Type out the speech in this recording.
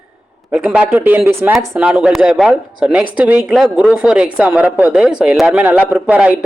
Welcome back to TNPSC Maths. நான் உங்கள் Jayapal. So next வீக்கில் குரூப் 4 எக்ஸாம் வரப்போகுது. ஸோ எல்லாருமே நல்லா ப்ரிப்பேர் ஆகிட்டு.